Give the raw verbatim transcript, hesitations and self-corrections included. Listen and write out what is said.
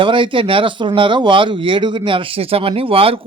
ఎవరైతే నేరస్తులున్నారో వారు ఏడుగురిని అరెస్ట్ చేశామని, వారు.